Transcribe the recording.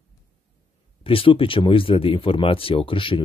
Pristupit ćemo izradi informacija o kršenju.